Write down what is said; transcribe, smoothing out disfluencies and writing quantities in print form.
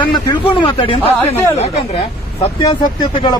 ಅದನ್ನ ತಿಳ್ಕೊಂಡು ಮಾತಾಡಿ ಅಂತ ಅಷ್ಟೇ ನಮ್ದು. ಯಾಕಂದ್ರೆ ಸತ್ಯಾಸತ್ಯತೆಗಳ.